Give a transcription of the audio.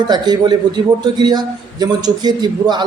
তাকেই বলে প্রতিবর্ত ক্রিয়া। যেমন চোখে তীব্র আলো।